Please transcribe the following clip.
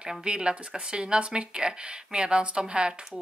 Vill att det ska synas mycket. Medan de här två